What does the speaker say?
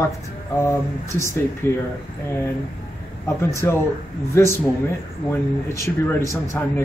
To State Pier, and up until this moment, when it should be ready sometime next.